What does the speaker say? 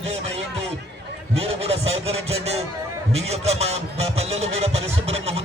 అయ్యింది. మీరు కూడా సహకరించండి. మీ యొక్క మా పల్లెలు కూడా పరిశుభ్రంగా.